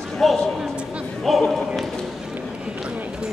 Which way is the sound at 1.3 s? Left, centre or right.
Centre.